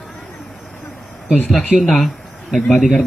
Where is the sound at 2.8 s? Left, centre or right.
Left.